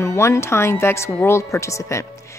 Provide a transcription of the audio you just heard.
One-time VEX World participant.